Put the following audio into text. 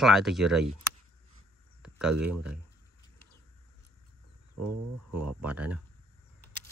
ក្លាយទៅជារីតកៅឯងមើលទៅអូងាប់បាត់ហើយណា។